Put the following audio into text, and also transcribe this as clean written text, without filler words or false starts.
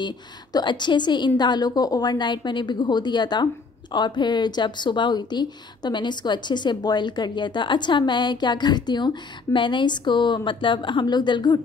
तो अच्छे से इन दालों को ओवरनाइट मैंने भिगो दिया था और फिर जब सुबह हुई थी तो मैंने इसको अच्छे से बॉईल कर लिया था। अच्छा, मैं क्या करती हूँ, मैंने इसको मतलब हम लोग दलघुट्टी।